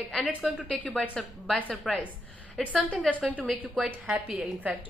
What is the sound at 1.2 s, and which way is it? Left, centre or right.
Speech, centre.